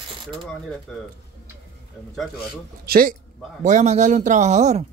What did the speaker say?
Creo que va a venir el muchacho, el asunto. Sí, voy a mandarle un trabajador.